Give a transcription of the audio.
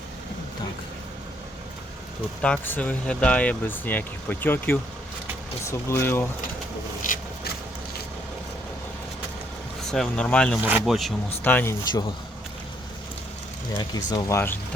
Так. Тут так все виглядає, без ніяких потьоків особливо. Все в нормальному робочому стані, нічого, ніяких зауважень.